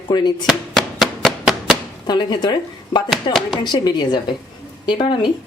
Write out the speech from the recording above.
করে নিচ্ছি, তাহলে ভেতরে বাতাসটা অনেকাংশে বেরিয়ে যাবে। এবার আমি